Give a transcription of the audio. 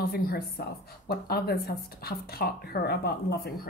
Loving herself, what others have taught her about loving